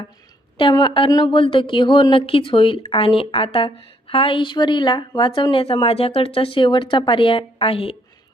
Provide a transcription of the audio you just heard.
तेव्हा अर्णव बोलतो की हो, नक्कीच होईल आणि आता हा ईश्वरीला वाचवण्याचा माझ्याकडचा शेवटचा पर्याय आहे.